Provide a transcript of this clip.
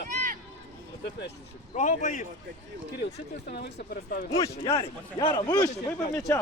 Отдохнешь чуть-чуть. Кого боїшся? Кирилл, що ти остановився, перестав? Выше, Ярик, Яра, выше, выбив м'яча.